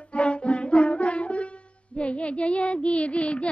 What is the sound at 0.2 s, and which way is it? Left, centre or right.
Music, left.